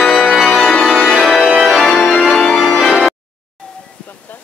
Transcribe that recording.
(no speech)